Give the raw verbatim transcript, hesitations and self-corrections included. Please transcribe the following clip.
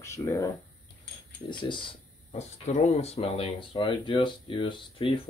Actually, this is a strong smelling, so I just use three.